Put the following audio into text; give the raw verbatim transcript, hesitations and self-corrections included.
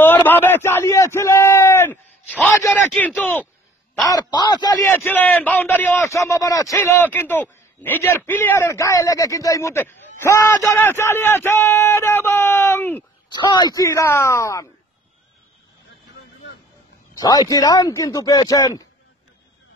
ভাবে চালিয়েছিলেন, সজোরে কিন্তু তার পা চালিয়েছিলেন, বাউন্ডারি হওয়ার সম্ভাবনা ছিল, কিন্তু নিজের প্লেয়ারের গায়ে লেগে কিন্তু এই মুহূর্তে সজোরে চালিয়েছেন এবং ছয়টি রান, ছয়টি রান কিন্তু পেয়েছেন।